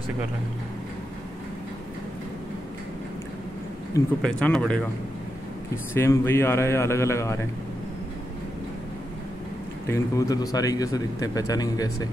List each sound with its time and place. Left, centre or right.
4.2 s speech: centre
5.9 s a man's voice: centre
9.8 s a man's voice: centre